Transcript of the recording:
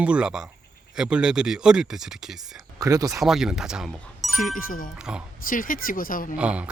불나방 애벌레들이 어릴 때 저렇게 있어요. 그래도 사마귀는 다 잡아먹어. 실 있어도. 실 해치고 잡아먹는.